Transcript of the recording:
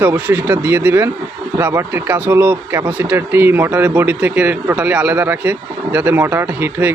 অবশ্যই সেটা দিয়ে দিবেন। রাবারটির কাজ হলো ক্যাপাসিটারটি মোটরের বডি থেকে টোটালি আলাদা রাখে, যাতে মোটরটা হিট হয়ে।